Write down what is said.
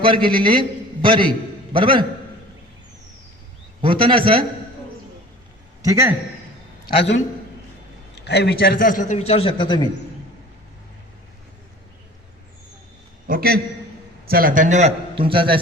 लवकर गेलेली बरी, बरोबर होतं ना सर? ठीक आहे. अजून काही विचारायचं असलं तर विचारू शकता तुम्ही. ओके, चला, धन्यवाद तुमचा.